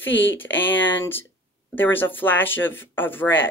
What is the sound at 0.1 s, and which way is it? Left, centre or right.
Speech, left.